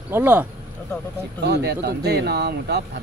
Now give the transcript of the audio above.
Loj loj.